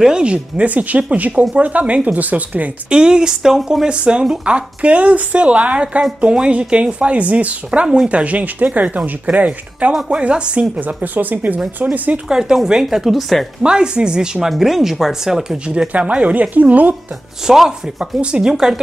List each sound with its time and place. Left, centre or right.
0.0 s speech: right
2.9 s speech: right
3.8 s speech: right
10.8 s speech: right
12.3 s speech: centre
13.6 s speech: right
14.6 s speech: centre
15.6 s speech: right
17.5 s speech: centre